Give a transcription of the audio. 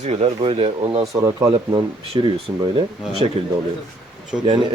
Böyle ondan sonra kalıpla pişiriyorsun böyle. Bu şekilde oluyor. Yani Çok güzel.